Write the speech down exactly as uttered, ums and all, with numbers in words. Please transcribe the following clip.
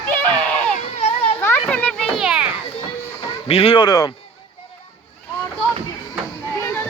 Zaten ebeyim. Biliyorum.